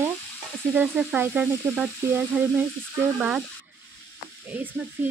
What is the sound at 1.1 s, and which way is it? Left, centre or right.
Frying, right.